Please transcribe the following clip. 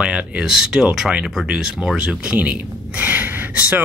Plant is still trying to produce more zucchini. So.